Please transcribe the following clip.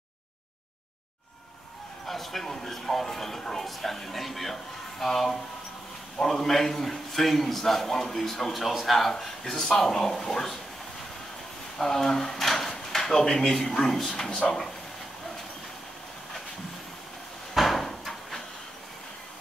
As Finland is part of the liberal Scandinavia, one of the main things that one of these hotels have is a sauna, of course. There'll be meeting rooms in the sauna.